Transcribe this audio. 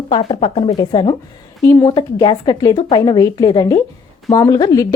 పాత్ర పక్కన పెట్టేశాను. ఈ మూతకి గ్యాస్కెట్ లేదు, పైన వెయిట్ లేదండి, మామూలుగా లిడ్.